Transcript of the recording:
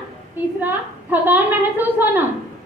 तीसरा, थकान महसूस होना।